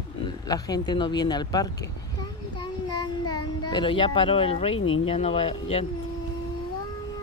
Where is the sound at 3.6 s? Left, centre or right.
Centre.